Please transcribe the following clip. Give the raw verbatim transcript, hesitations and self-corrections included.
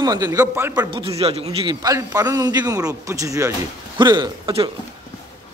안 돼. 네가 빨리빨리 붙여줘야지. 움직임, 빨리 빠른 움직임으로 붙여줘야지. 그래. 아, 저.